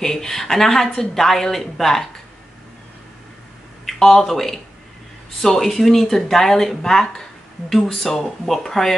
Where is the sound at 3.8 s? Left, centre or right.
Centre.